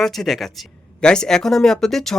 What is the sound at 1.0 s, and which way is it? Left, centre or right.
Speech, left.